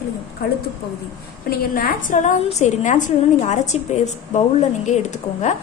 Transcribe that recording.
கழுத்து பகுதி. இப்போ நீங்கள் நேச்சுரலாகவும் சரி, நேச்சுரலாக நீங்கள் அரைச்சி பவுலில் நீங்கள் எடுத்துக்கோங்க.